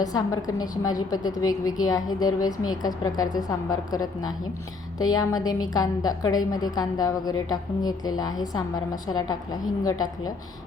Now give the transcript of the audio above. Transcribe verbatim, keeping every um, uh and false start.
सांबार करण्याची माझी पद्धत वेगवेगळी आहे. दरवेळेस मी एकाच प्रकारचं सांबार करत नाही. तर यामध्ये मी कांदा, कढईमध्ये कांदा वगैरे टाकून घेतलेला आहे, सांबार मसाला टाकला, हिंग टाकलं.